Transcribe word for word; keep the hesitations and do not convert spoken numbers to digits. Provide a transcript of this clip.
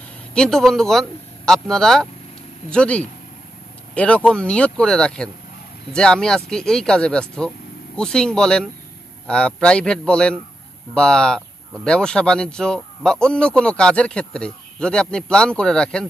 কিন্তু বন্ধুগণ, আপনারা যদি এরকম নিয়ত করে রাখেন যে আমি আজকে এই কাজে ব্যস্ত, কোচিং বলেন, প্রাইভেট বলেন বা ব্যবসা বাণিজ্য বা অন্য কোনো কাজের ক্ষেত্রে যদি আপনি প্ল্যান করে রাখেন।